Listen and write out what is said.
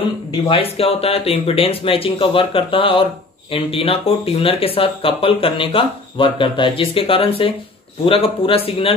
Device क्या होता है, तो इंपिडेंस मैचिंग का वर्क करता है और एंटीना को ट्यूनर के साथ कपल करने का वर्क करता है, जिसके कारण से पूरा का पूरा सिग्नल।